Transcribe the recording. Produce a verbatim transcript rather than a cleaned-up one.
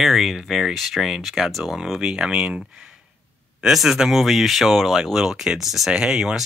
Very, very strange Godzilla movie. I mean, this is the movie you show to like little kids to say, hey, you wanna see